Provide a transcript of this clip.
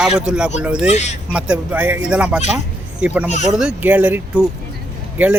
காபத்துல்லாக்குள்ளது மற்ற இதெல்லாம் பார்த்தோம். இப்போ நம்ம போகிறது கேலரி 2. கேலரி.